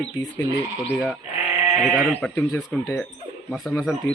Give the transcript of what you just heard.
తీసుకెళ్ళి కొద్దిగా అధికారులు పట్టింపు చేసుకుంటే మా సమస్యలు తీరు.